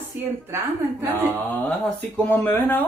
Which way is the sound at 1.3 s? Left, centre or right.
Centre.